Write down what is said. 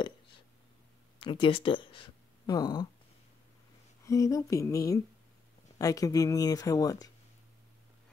It just does. Aw. Hey, don't be mean. I can be mean if I want to.